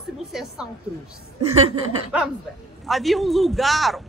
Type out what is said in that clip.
Se vocês são trouxas. Vamos ver. Havia um lugar.